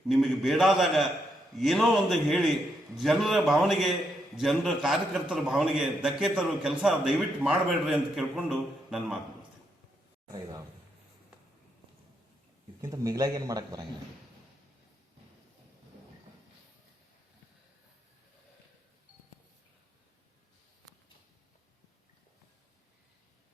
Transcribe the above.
ನಿಮಗೆ ಬೇಡಾದಾಗ ಏನೋ ಒಂದು ಹೇಳಿ ಜನರ ಭಾವನೆಗೆ, ಜನರ ಕಾರ್ಯಕರ್ತರ ಭಾವನೆಗೆ ಧಕ್ಕೆ ತರುವ ಕೆಲಸ ದಯವಿಟ್ಟು ಮಾಡಬೇಡ್ರಿ ಅಂತ ಕೇಳಿಕೊಂಡು ನನ್ನ ಮಾತು ಮುಗಿಸ್ತೀನಿ. ಇದಾವೆ. ಇದಕ್ಕಿಂತ ಮಿಗಿಲಾಗಿ ಏನು ಮಾಡಕ್ಕೆ ಬರಂಗಿಲ್ಲ.